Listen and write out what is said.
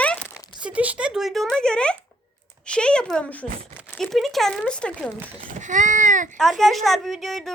Stitch'te duyduğuma göre şey yapıyormuşuz. İpini kendimiz takıyormuşuz. Ha. Arkadaşlar, bir videoyu.